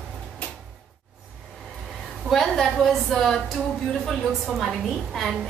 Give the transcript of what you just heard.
Well, that was two beautiful looks for Malini, and